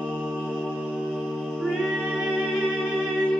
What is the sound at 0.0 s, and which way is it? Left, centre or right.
Music, centre.